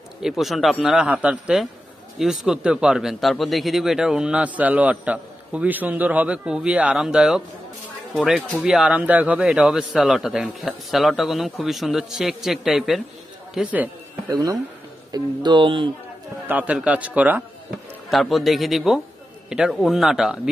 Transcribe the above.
এই পোর্শনটা আপনারা হাতাতে ইউজ করতে পারবেন। তারপর দেখিয়ে দিব এটার ওড়না সালোয়ারটা খুবই সুন্দর হবে, খুবই আরামদায়ক, পরে খুবই আরামদায়ক হবে। এটা হবে সালোয়ারটা, দেখেন সালোয়ারটা কিন্তু খুবই সুন্দর চেক চেক টাইপের, ঠিক আছে, একদম একদম তাঁতের কাজ করা। তারপর দেখিয়ে দিব এটার ওড়নাটা।